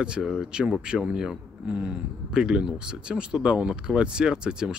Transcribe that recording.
Чем вообще он мне приглянулся? Тем, что да, он открывает сердце, тем,